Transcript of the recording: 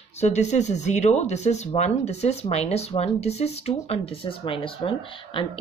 So this is 0, this is 1, this is minus 1, this is 2 and this is minus 1, and